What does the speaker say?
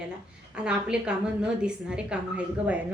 आणि आपले कामं न दिसणारे कामं आहेत ग बायानो.